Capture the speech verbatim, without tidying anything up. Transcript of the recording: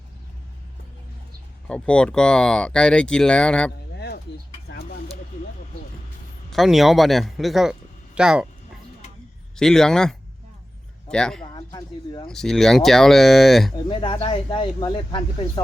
ข้าวโพดก็ใกล้ได้กินแล้วนะครับ แล้วอีกสามวันก็ได้กินแล้วข้าวโพด ข้าวเหนียวบ่เนี่ย หรือข้าวเจ้า สีเหลืองนะ แจ๋ว ข้าวโพดหวานพันธุ์สีเหลือง สีเหลืองแจ๋วเลย เออแม่ดาได้ได้เมล็ดพันธุ์ที่เป็นซ